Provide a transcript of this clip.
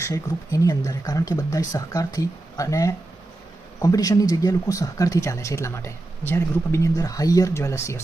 Group એની અંદર, કારણ કે બધા સહકારથી અને કોમ્પિટિશનની જગ્યાએ લોકો સહકારથી ચાલે છે એટલા માટે. જ્યારે ગ્રુપ બીની અંદર હાયર જ્વેલસી હશે.